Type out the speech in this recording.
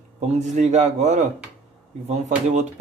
Vamos desligar agora, ó, e vamos fazer o outro.